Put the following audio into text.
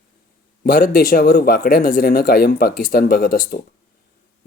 भारत देशावर वाकड्या नजरेनं कायम पाकिस्तान बघत असतो.